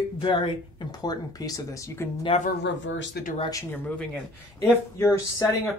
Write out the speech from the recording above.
Very important piece of this. You can never reverse the direction you're moving in. If you're setting a